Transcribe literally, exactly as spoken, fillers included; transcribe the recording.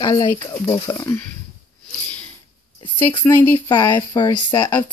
I like both of them. six ninety-five for a set of